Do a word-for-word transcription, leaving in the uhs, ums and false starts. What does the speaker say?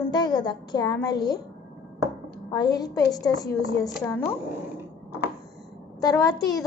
ఉంటాయి కదా camel oil పేస్టర్స్ use చేస్తాను. తర్వాత ఇది.